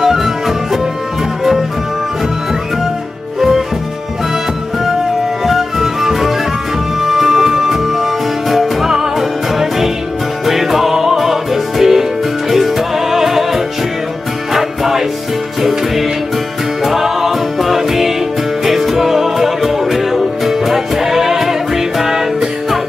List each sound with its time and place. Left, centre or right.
0.0 s music: centre
3.3 s music: centre
5.4 s music: centre